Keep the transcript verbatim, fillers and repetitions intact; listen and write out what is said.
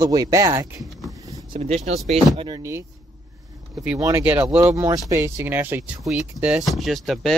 The way back, some additional space underneath. If you want to get a little more space, you can actually tweak this just a bit.